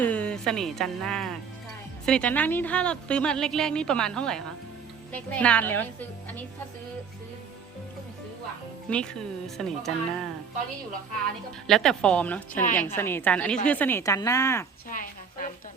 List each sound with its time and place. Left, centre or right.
0.0 s a woman's voice: centre
8.9 s a woman's voice: centre
11.6 s a woman's voice: centre
14.8 s a sound: left